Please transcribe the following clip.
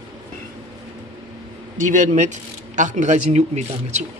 Die werden mit 38 Newtonmeter angezogen.